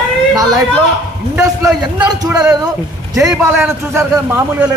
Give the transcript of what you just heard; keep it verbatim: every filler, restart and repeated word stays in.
నా లైఫ్ లో ఇండస్ట్రీలో ఎన్నడూ చూడలేదు. జై బాలయ్య చూశారు కదా, మామూలుగా లేదు.